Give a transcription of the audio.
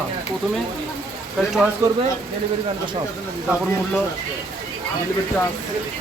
প্রথমে চয়েস করবে ডেলিভারি ম্যানকে সব, কাপড় মূল্য, ডেলিভারি চার্জ।